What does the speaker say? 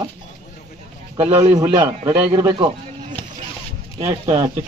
Kalloli ಹುಲ್ಯಾಳ್ ready ಆಗಿರ್ಬೇಕು. Next.